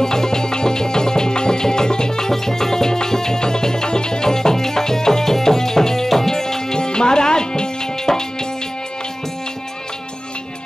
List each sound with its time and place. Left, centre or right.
0.0 s music: centre